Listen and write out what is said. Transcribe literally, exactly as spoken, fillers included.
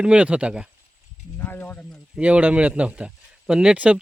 मिळत होता का? नाही एवढा मिळत. एवढा मिळत नव्हता, पण नेटसर्फ.